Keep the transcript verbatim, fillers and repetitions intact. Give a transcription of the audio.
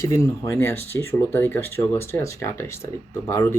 দিন হয়নি আসছি, ষোলো তারিখ আসছি অগস্টে, আজকে আঠাইশ তারিখ, তো বারো দিন।